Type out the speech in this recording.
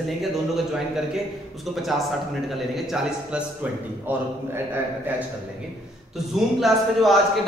लेंगे, दोनों को ज्वाइन करके उसको 50-60 मिनट का ले लेंगे, 40 प्लस 20 और अटैच कर लेंगे। तो जूम क्लास पे जो आज के।